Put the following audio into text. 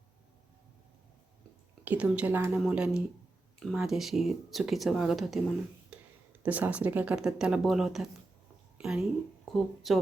की तुमच्या लहान मुलांनी माझ्याशी चुकीचं वागत होते म्हणून. तर सासरे काय करतात, त्याला बोलवतात आणि खूप.